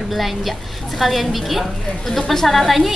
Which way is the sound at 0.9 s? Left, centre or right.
Centre.